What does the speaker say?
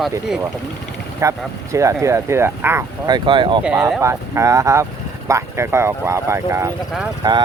ติดตัว ผม ครับเชื่อเชื่อเชื่ออ้าวค่อยๆออกขวาไปครับไปค่อยๆออกขวาไปครับ โชคดีนะครับ ครับ